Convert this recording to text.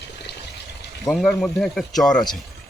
গঙ্গার মধ্যে একটা চর আছে।